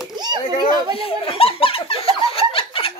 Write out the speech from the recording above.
Puri haba le.